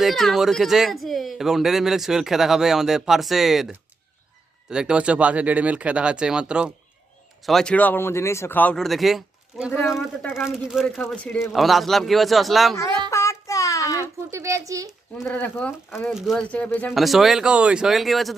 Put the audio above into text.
দেখছি মরু খেয়েছে এবং ডেয়ারি মিল্ক সোহেল খেয়ে দেখাবে আমাদের ফারসেদ। তো দেখতে পাচ্ছ ফারসেদ ডেয়ারি মিল্ক খেয়ে দেখাচ্ছে এইমাত্র। সবাই ছিড়ো আপনার জিনিস খাওয়া উঠে দেখি। বন্ধুরা, আমার তো টাকা, আমি কি করে খাবো ছিঁড়ে? আমাদের আসলাম কি হচ্ছে আসলাম? আমি ফুটি পেয়েছি। বন্ধুরা দেখো, আমি 2000 টাকা পেয়েছি। মানে সোহেল কই? সোহেল কি হচ্ছে?